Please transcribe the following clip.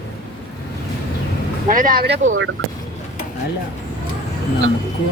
നാളെ രാവിലെ പോകണം. അല്ല, നമുക്ക്.